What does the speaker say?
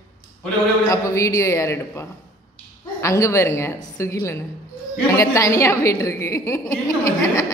அப்போ வீடியோ யார் எடுப்பா? அங்கே பாருங்க சுகிலன்னு அங்கே தனியாக போயிட்டு இருக்கு.